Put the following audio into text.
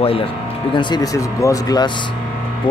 Boiler. You can see this is gauze glass.